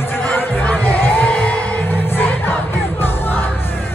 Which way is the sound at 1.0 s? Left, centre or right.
Left.